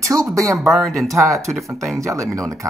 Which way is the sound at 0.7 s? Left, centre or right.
Centre.